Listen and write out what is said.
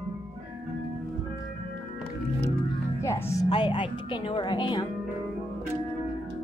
Yes, I think I know where I am.